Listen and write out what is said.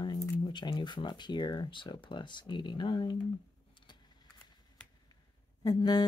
Which I knew from up here, so plus 89. And then